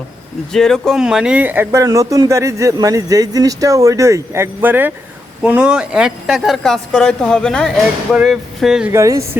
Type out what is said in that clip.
যেরকম মানে একবারে নতুন গাড়ি, যে মানে যেই জিনিসটা ওইটাই, একবারে কোনো এক টাকার কাজ করাইতে হবে না, একবারে ফ্রেশ গাড়ি।